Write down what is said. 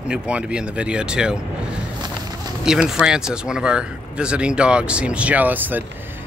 Noop wanted to be in the video too. Even Francis, one of our visiting dogs, seems jealous that